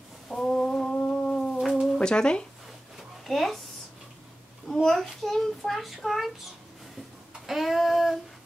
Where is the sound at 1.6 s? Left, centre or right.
Centre.